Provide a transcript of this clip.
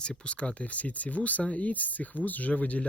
Пускати всі ці вуса і з цих вус вже виділяти.